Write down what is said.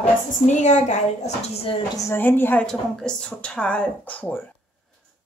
Aber es ist mega geil. Also diese Handyhalterung ist total cool.